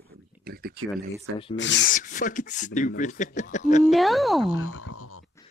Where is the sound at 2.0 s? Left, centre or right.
Left.